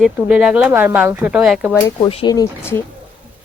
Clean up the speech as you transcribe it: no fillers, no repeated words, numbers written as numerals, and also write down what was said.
তুলে রাখলাম, আর মাংসটাও একেবারে কষিয়ে নিচ্ছি।